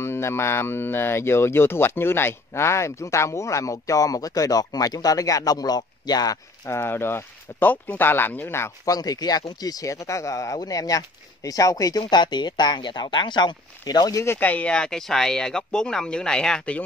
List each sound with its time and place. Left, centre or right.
0.0 s speech: left
6.7 s speech: left
8.8 s speech: left
14.4 s speech: left
14.7 s speech: centre